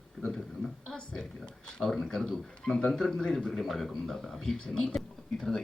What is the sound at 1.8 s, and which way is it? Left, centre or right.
A man's voice, centre.